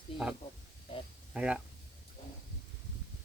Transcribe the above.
ครับ 468 นั่นละ